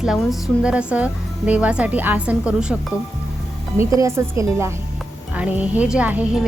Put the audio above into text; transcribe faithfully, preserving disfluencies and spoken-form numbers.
लावून सुंदर असं देवासाठी आसन करू शकतो. मी तरी असंच केलेलं आहे. आणि हे जे आहे हे.